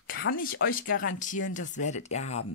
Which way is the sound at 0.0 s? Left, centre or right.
Left.